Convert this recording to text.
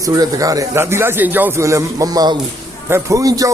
ဆိုတဲ့စကားတဲ့။ ဒါသီလရှင်ကျောင်းဆိုရင်လည်း မမှားဘူး။ ဘုန်းကြီးကျောင်း။